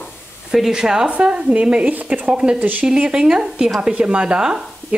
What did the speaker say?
Für die Schärfe nehme ich getrocknete Chili-Ringe, die habe ich immer da. Ihr